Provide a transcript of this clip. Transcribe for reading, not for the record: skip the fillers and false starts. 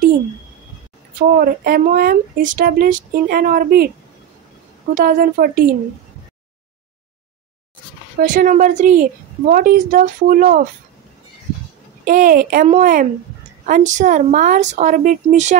4. MOM established in an orbit, 2014. Question number 3. What is the full of A. MOM? Answer: Mars Orbit Mission.